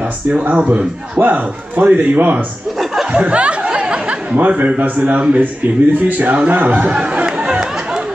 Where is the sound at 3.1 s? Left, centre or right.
Right.